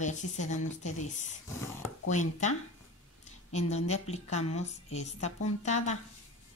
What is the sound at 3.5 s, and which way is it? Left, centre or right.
Speech, centre.